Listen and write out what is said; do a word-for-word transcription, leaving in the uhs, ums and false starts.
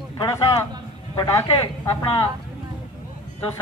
थोड़ा सा बढ़ा के अपना जो।